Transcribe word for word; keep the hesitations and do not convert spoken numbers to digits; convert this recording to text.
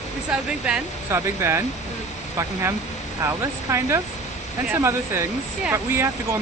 We saw Big Ben. Saw Big Ben, Buckingham Palace, kind of, and Yeah. some other things. Yeah. But we have to go.